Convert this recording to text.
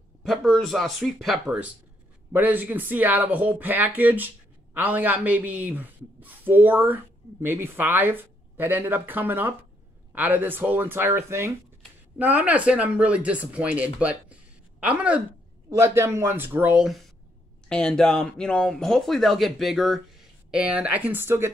Peppers, sweet peppers. But as you can see, out of a whole package, I only got maybe 4, maybe 5 that ended up coming up out of this whole entire thing. Now, I'm not saying I'm really disappointed, but I'm going to let them ones grow. And, you know, hopefully they'll get bigger and I can still get